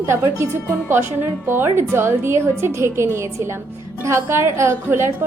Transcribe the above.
তারপর কিছুক্ষণ কষানোর পর জল দিয়ে হচ্ছে ঢেকে নিয়েছিলাম। ঢাকার খোলার পর।